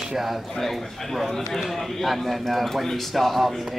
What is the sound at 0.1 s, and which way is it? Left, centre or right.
Speech, centre.